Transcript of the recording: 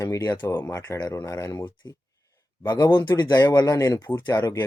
మీడియాతో మాట్లాడారు నారాయణమూర్తి. భగవంతుడి దయ వల్ల నేను పూర్తి ఆరోగ్యంగా.